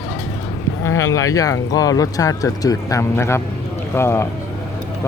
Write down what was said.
อาหารหลายอย่างก็รสชาติจะจืดนำนะครับ ก็